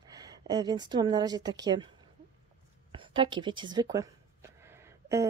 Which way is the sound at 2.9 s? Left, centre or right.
Centre.